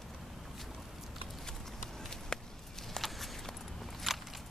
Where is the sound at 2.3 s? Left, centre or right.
Centre.